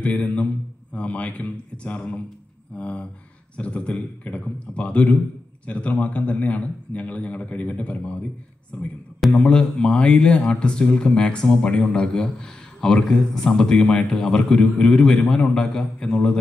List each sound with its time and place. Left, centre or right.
0.0 s a man's voice: centre